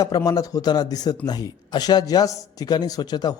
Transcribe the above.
प्रमाणात होताना दिसत नाही. अशा ज्या ठिकाणी स्वच्छता.